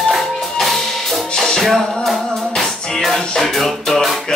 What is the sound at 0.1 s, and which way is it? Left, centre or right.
Music, centre.